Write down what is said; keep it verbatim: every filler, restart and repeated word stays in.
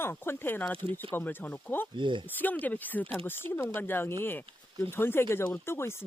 컨테이너나 조립식 건물 져놓고 예. 수경재배 비슷한 그 수직 농간장이 요즘 전 세계적으로 뜨고 있습니다.